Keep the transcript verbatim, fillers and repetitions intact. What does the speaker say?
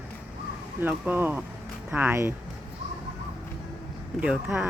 แล้วก็ถ่าย เดี๋ยวถ้า